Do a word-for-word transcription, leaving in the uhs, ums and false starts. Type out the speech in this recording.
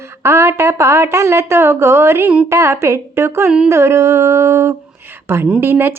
ఆటపాటలతో గోరింట పెట్టుకుందురు. పండిన.